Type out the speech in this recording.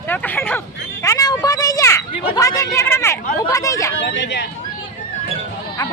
તો કાનો, કાના, ઊભો થઈ જા, ઊભો થઈને ઠેકડો માર, ઊભો થઈ જા. આ.